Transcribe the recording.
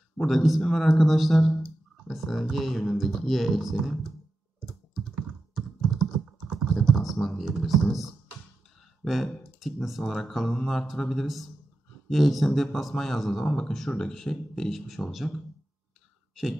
Burada ismi var arkadaşlar. Mesela Y yönündeki Y ekseni deplasman diyebilirsiniz. Ve thickness olarak kalınlığını artırabiliriz. Y ekseni deplasman yazdığım zaman bakın şuradaki şey değişmiş olacak.